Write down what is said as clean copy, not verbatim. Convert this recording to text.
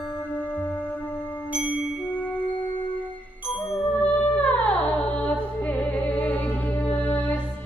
(no speech)